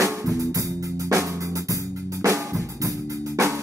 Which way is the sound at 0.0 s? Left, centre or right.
Right.